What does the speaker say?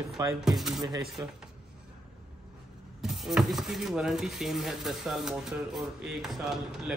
5 kg में है इसका, और इसकी भी वारंटी सेम है, 10 साल मोटर और 1 साल।